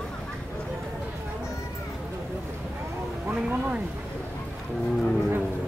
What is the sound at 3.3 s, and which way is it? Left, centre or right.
Speech, centre.